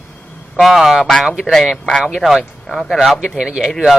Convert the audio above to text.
Có ba ốc vít ở đây nè, ba ốc vít thôi. Đó, cái loại ốc vít thì nó dễ rơi.